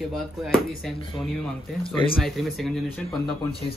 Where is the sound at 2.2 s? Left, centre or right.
Centre.